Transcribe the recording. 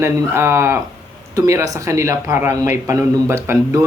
tumira sa kanila parang may panunumbat pa doon.